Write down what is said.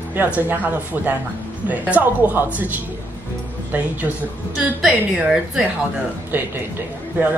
不要增加他的负担嘛。对，照顾好自己，等于就是对女儿最好的。对对对，不要让。